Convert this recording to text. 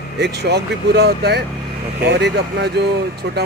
एक शौक भी पूरा होता है और एक अपना जो छोटा।